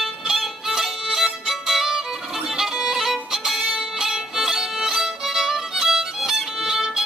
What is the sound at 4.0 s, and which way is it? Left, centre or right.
Violin, centre.